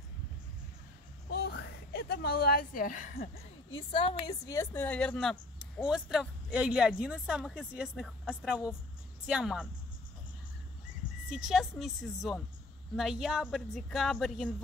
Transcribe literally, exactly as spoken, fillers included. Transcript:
Ох, это Малайзия. И самый известный, наверное, остров, или один из самых известных островов, Тиоман. Сейчас не сезон. Ноябрь, декабрь, январь.